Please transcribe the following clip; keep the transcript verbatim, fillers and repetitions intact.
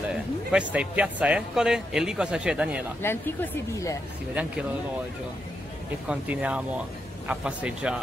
Questa è Piazza Ercole e lì cosa c'è, Daniela? L'antico sedile. Si vede anche l'orologio e continuiamo a passeggiare.